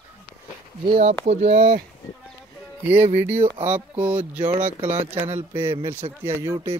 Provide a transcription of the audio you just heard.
ये आपको जो है ये वीडियो आपको जौड़ा कलां चैनल पे मिल सकती है, यूट्यूब।